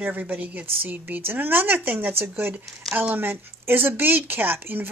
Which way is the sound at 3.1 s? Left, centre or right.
Right.